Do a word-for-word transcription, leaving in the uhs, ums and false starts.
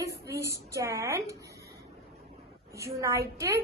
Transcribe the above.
If we stand united.